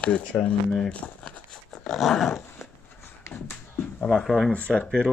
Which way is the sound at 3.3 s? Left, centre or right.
Left.